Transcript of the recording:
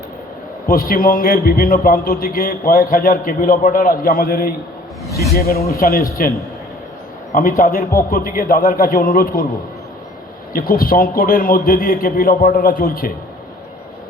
পশ্চিমবঙ্গের বিভিন্ন প্রান্ত থেকে কয়েক হাজার কেবল অপারেটর আজকে আমাদের এই সিটিএমের অনুষ্ঠানে এসছেন। আমি তাদের পক্ষ থেকে দাদার কাছে অনুরোধ করব যে খুব সংকটের মধ্যে দিয়ে কেবল অপারেটররা চলছে।